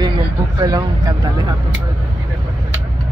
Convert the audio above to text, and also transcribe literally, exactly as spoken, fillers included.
En el bus pelón, Cantalejo.